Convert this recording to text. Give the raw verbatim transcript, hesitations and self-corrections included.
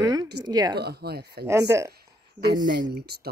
Just Yeah. put a higher fence. And uh, this and then start.